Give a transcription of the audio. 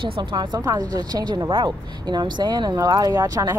Sometimes it's just changing the route. You know what I'm saying? And a lot of y'all trying to